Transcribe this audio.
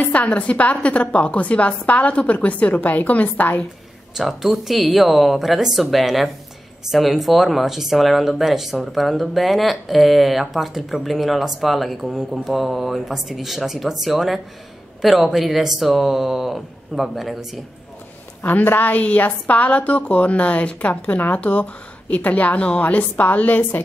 Alessandra, si parte tra poco, si va a Spalato per questi europei, come stai? Ciao a tutti, io per adesso bene, siamo in forma, ci stiamo allenando bene, ci stiamo preparando bene, a parte il problemino alla spalla che comunque un po' infastidisce la situazione, però per il resto va bene così. Andrai a Spalato con il campionato italiano alle spalle, sei